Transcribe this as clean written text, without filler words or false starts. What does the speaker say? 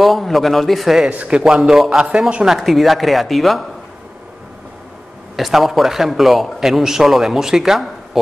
Lo que nos dice es que cuando hacemos una actividad creativa, estamos por ejemplo en un solo de música o